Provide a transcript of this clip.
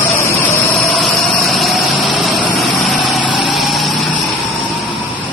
(no speech)